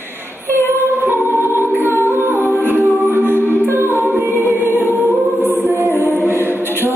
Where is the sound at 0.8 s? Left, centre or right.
Right.